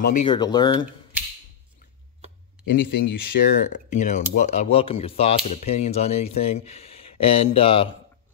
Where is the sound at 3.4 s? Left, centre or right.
Left.